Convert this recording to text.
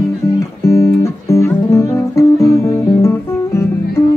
(no speech)